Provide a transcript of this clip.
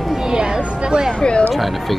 Yes, that's true. Trying to figure